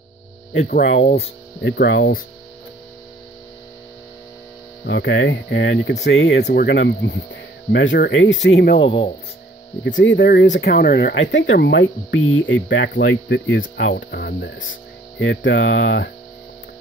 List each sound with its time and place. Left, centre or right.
0.6 s speech: left
4.8 s speech: left
9.8 s speech: left